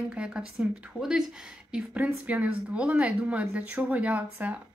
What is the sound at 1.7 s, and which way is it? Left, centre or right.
Speech, centre.